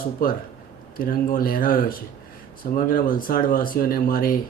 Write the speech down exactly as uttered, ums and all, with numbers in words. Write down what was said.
ઉપર તિરંગો લહેરાયો છે. સમગ્ર વલસાડવાસીઓને મારી.